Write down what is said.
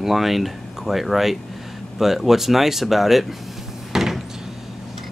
Lined quite right, but what's nice about it